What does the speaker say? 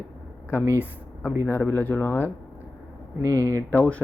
கமீஸ் அப்படின்னு அரபியில் சொல்லுவாங்க. இனி டவுசர்.